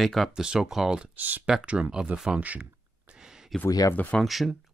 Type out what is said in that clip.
Make up the so-called spectrum of the function. If we have the function,